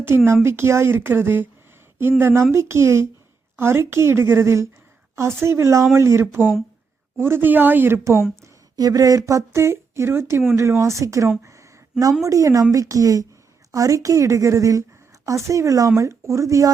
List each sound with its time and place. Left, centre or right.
0.1 s speech: right
8.7 s speech: right